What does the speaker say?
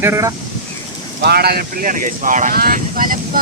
വാടാനപ്പള്ളിയാണ് guys, Vadanappally.